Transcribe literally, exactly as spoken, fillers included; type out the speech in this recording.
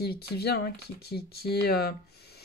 Qui vient, hein, qui, qui, qui est... Euh,